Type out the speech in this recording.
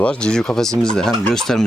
Var. Civciv kafesimizi de hem göstermiş.